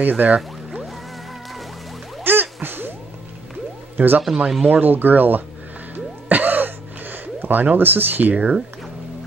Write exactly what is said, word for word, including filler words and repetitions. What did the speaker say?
There. It was up in my mortal grill. Well, I know this is here.